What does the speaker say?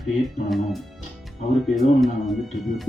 Create பண்ணணும், அவருக்கு ஏதோ ஒன்று நான் வந்து ட்ரிபியூட்.